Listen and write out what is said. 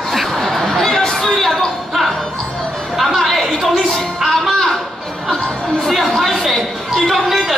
你啊水你也讲哈，阿嬷欸，伊讲你是阿嬷，毋是啊，歹势，伊讲你。